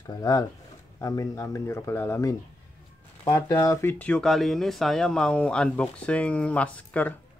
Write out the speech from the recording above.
Segala hal. Amin amin ya rabbal alamin. Pada video kali ini saya mau unboxing masker.